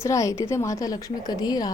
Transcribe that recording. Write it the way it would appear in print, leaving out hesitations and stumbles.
आहे तिथे माता लक्ष्मी कधीही राहत.